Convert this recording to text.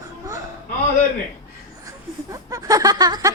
ആ, അതന്നെ.